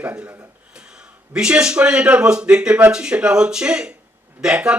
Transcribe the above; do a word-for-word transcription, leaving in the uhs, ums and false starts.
কাজে লাগান। বিশেষ করে যেটা দেখতে পাচ্ছি সেটা হচ্ছে দেখা।